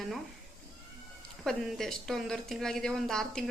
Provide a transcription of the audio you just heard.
ನಾನು. ಒಂದು ಎಷ್ಟು, 1.5 ತಿಂಗಳಾಗಿದೆ, ಒಂದು 6 ತಿಂಗಳು.